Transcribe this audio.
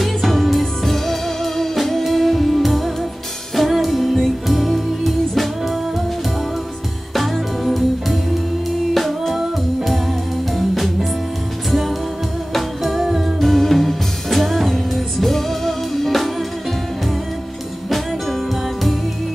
When you're so in love, fighting the gaze of us, I know it'll be alright this time. Darling, just hold my hand, 'cause right here I be.